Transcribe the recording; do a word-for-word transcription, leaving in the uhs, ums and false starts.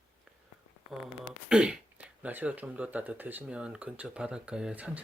어, 날씨가 좀 더 따뜻해지면 근처 바닷가에 산책.